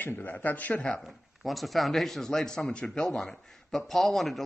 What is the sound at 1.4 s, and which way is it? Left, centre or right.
A man's voice, centre.